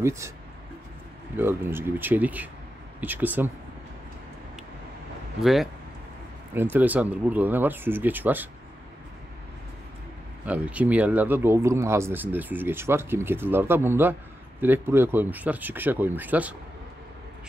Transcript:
Gördüğünüz gibi çelik iç kısım ve enteresandır. Burada da ne var? Süzgeç var. Abi, kimi yerlerde doldurma haznesinde süzgeç var. Kimi kettle'larda. Bunda direkt buraya koymuşlar. Çıkışa koymuşlar.